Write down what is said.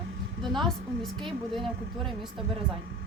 До нас у міський будинок культури міста Березань.